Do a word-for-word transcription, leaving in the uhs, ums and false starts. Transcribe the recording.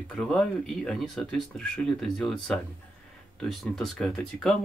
Перекрываю, и они, соответственно, решили это сделать сами. То есть не таскают эти камни.